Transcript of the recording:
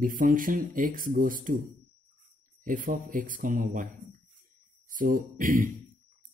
The function x goes to f of x comma y. So